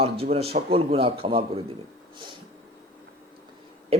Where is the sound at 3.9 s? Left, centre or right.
Right.